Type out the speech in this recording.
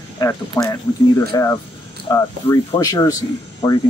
At the plant. We can either have three pushers, or you can